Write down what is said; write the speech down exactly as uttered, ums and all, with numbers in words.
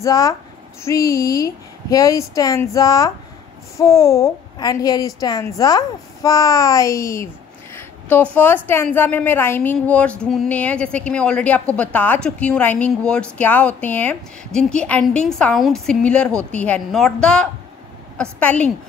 Three, here is stanza four and here is stanza five. तो first stanza में हमें rhyming words ढूंढने हैं, जैसे कि मैं ऑलरेडी आपको बता चुकी हूँ राइमिंग वर्ड्स क्या होते हैं, जिनकी ending sound similar होती है, not the spelling.